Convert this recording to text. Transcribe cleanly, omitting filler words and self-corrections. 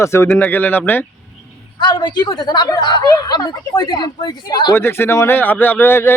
আছে ওই দিন না গেলেন আপনি? আরে ভাই, কি কইতেছেন আপনি? আপনি কই দেখলেন, কই গেছেন? কই দেখছি না মানে আপনি?